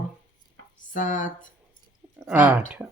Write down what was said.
7, 8.